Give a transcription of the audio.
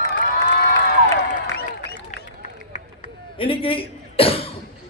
இன்னைக்கு.